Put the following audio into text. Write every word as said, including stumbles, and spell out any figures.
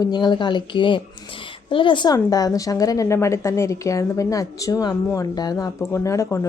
കുഞ്ഞുങ്ങൾ കളിക്കുകയും നല്ല രസമുണ്ടായിരുന്നു. ശങ്കരൻ എന്റെ മടിയിൽ തന്നെ ഇരിക്കുകയായിരുന്നു. പിന്നെ അച്ഛനും അമ്മും ഉണ്ടായിരുന്നു. അപ്പുക്കുണ്ണിയോടെ കൊണ്ട്.